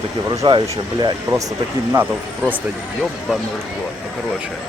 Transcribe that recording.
Таке вражаюче, блядь, просто такий натовп, просто йобаний рот. Ну, коротше.